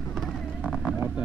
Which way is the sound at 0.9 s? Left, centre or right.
Centre.